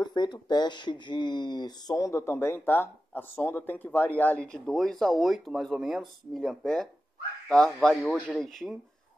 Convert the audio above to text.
Foi feito o teste de sonda também, tá? A sonda tem que variar ali de 2 a 8 mais ou menos, miliampere, tá? Variou direitinho.